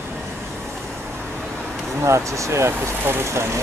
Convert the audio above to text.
Znaczy się jakieś poruszenie.